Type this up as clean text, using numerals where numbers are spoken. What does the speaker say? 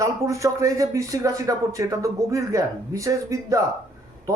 কালপুরুষ চক্রে এই যে বৃশ্চিক রাশিটা পড়ছে, এটা তো গভীর জ্ঞান, বিশেষ বিদ্যা।